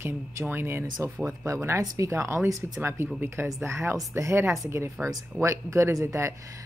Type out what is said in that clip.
Can join in and so forth. But when I speak, I only speak to my people because the head has to get it first. What good is it that